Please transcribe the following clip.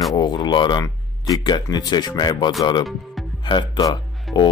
Oğruların diqqətini çəkməyi bacarıb. Hətta.